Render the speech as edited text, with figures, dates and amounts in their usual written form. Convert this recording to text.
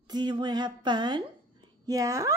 Do you want to have fun? Yeah?